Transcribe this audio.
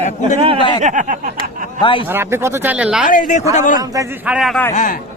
আর আপনি কত চাইলেন লাস্ট? আরে এদিকে কথা বলেন। 28.5। হ্যাঁ।